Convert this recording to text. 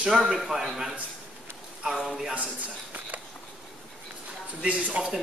Reserve requirements are on the asset side. So this is often